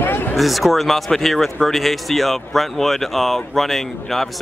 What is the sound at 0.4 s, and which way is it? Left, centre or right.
Speech, centre.